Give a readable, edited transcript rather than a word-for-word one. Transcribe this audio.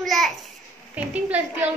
Painting brush.